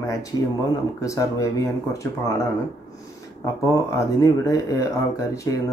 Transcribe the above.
Match ചെയ്യുമ്പോൾ നമുക്ക് survive ചെയ്യാൻ കുറച്ച് പാടാണ്. അപ്പോൾ അതിനിവിടെ ആൾക്കാർ ചെയ്യുന്നത്.